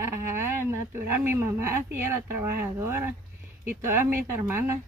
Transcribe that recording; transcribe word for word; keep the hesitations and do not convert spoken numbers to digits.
Ajá, natural. Mi mamá sí era trabajadora y todas mis hermanas.